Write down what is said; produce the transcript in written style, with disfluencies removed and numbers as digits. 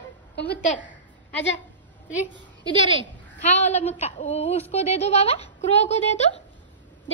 कबूतर आजा, इधर है, खाओ उसको दे दो बाबा, क्रो को दे दो।